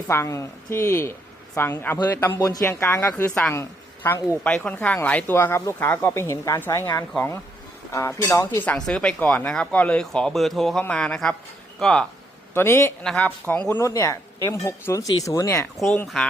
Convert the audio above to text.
ฝั่งที่ฝั่งอำเภอตำบลเชียงกลางก็คือสั่งทางอู่ไปค่อนข้างหลายตัวครับ ลูกค้าก็ไปเห็นการใช้งานของ พี่น้องที่สั่งซื้อไปก่อนนะครับ ก็เลยขอเบอร์โทรเข้ามานะครับ ก็ตัวนี้นะครับของคุณนุชเนี่ย M6040 เนี่ยโครงผา